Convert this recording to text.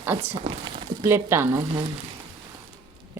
আচ্ছা, প্লেটটা আনো। হ্যাঁ।